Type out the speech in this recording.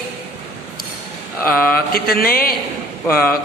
कितने